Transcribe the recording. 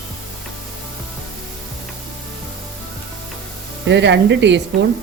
ഒരു 2 ടീസ്പൂൺ.